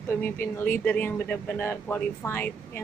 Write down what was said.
Pemimpin leader yang benar-benar qualified, yang